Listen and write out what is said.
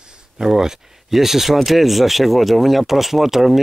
Вот. Если смотреть за все годы, у меня просмотров